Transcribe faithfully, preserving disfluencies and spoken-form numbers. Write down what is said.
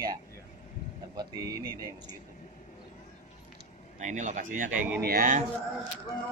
Ya. Iya. Ntar buat di ini deh, di YouTube. Nah, ini lokasinya kayak gini ya.